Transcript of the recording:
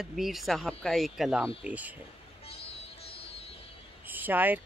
मीर साहब का एक कलाम पेश है। शायर।